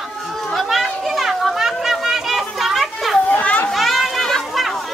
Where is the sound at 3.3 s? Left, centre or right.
Left.